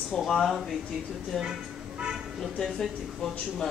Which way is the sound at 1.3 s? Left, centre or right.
Centre.